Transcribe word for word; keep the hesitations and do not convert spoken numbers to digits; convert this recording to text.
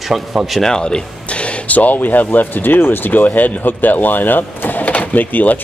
Trunk functionality. So all we have left to do is to go ahead and hook that line up, make the electric